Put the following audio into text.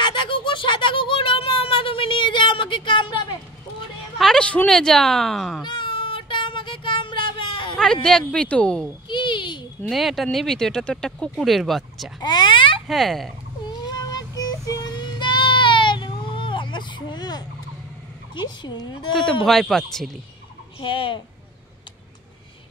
সাদা কুকুর, সাদা কুকুর, ও মামা তুমি নিয়ে যাও, আমাকে কামড়াবে। ওরে। আরে শুনে যা। না, ওটা আমাকে কামড়াবে। আরে দেখবি তো। কি? নে, এটা নিবি তো, এটা তো একটা কুকুরের বাচ্চা। হ্যাঁ। হ্যাঁ। ও বাবা, কি সুন্দর! ও আমার সোনা, কি সুন্দর। তুই তো ভয় পাচ্ছিলি। হ্যাঁ।